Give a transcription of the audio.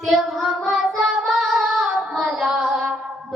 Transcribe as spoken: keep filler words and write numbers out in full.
तेव्हा माझा बाप मला.